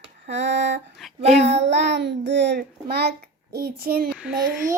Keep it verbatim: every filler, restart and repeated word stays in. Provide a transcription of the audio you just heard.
Havalandırmak için neyi?